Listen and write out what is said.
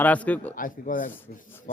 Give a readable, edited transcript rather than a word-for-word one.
আর আজকে? আজকে।